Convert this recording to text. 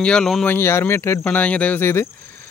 Loan வாங்கி யாருமே trade பண்ணாதீங்க தயவுசெய்து.